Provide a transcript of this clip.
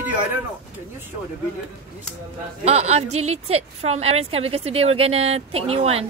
Video, I don't know. Can you show the video, please? I've deleted from Aaron's camera because today we're gonna take new one.